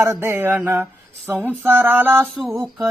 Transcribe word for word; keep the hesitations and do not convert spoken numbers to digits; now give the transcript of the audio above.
दे अन संसाराला सुख.